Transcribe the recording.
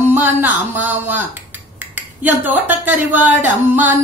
నా మావ, ఎంతో టక్కరివాడమ్మ.